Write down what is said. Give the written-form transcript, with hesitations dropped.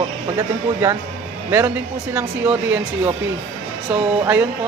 Pagdating po dyan, meron din po silang COD and COP. So, ayun po.